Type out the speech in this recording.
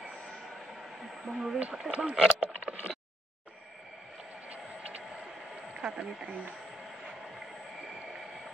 បងលីផឹកទឹកបង ថតតែនេះតែឯង។